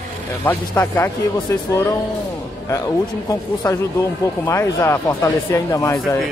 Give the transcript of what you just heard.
Vale destacar que vocês foram... O último concurso ajudou um pouco mais a fortalecer ainda mais.